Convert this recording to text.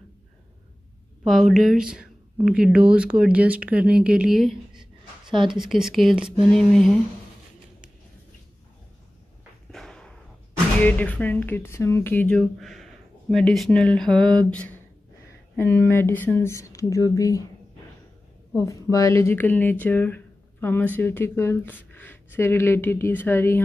Powders, उनकी dose को adjust करने के लिए साथ इसके स्केल्स बने हुए हैं। ये डिफरेंट किस्म की जो medicinal herbs and medicines जो भी of biological nature, pharmaceuticals से रिलेटेड ये सारी।